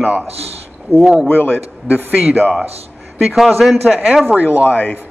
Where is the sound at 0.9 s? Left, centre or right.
Right.